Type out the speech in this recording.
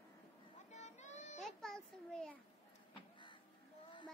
Head.